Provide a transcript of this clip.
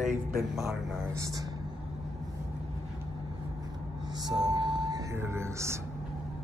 They've been modernized. So here it is.